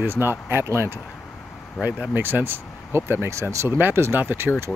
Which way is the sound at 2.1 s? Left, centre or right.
Right.